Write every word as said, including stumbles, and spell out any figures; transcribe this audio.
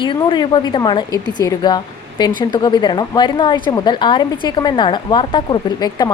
ഇരുന്നൂറ് രൂപ വീതമാണ് എത്തിച്ചേരുക. പെൻഷൻ തുക വിതരണം വരുന്ന ആഴ്ച മുതൽ ആരംഭിച്ചേക്കുമെന്നാണ് വാർത്താക്കുറിപ്പിൽ വ്യക്തമാക്കുന്നത്.